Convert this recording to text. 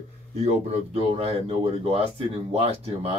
He opened up the door and I had nowhere to go. I sit and watched him.